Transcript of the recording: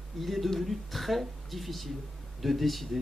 Il est devenu très difficile de décider.